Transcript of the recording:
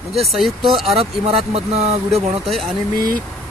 म्हणजे संयुक्त अरब इमारातमधनं व्हिडिओ बनवत आहे आणि मी.